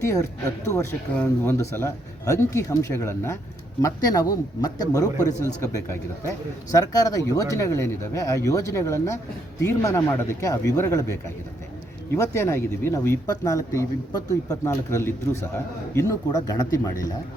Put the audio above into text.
10 ವರ್ಷಕ್ಕೆ ಒಂದು ಸಲ ಅಂಕಿ ಅಂಶಗಳನ್ನು ಮತ್ತೆ ನಾವು ಮತ್ತೆ ಮರುಪರಿಶೀಲಿಸ್ಕೋಬೇಕಾಗಿರುತ್ತೆ. ಸರ್ಕಾರದ ಯೋಜನೆಗಳೇನಿದ್ದಾವೆ, ಆ ಯೋಜನೆಗಳನ್ನು ತೀರ್ಮಾನ ಮಾಡೋದಕ್ಕೆ ಆ ವಿವರಗಳು ಬೇಕಾಗಿರುತ್ತೆ. ಇವತ್ತೇನಾಗಿದ್ದೀವಿ ನಾವು, 24, 2024ರಲ್ಲಿದ್ದರೂ ಸಹ ಇನ್ನೂ ಕೂಡ ಗಣತಿ ಮಾಡಿಲ್ಲ.